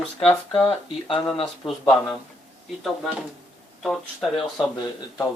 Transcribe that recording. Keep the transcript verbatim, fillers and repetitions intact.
Truskawka i ananas plus banan. I to będą to cztery osoby to.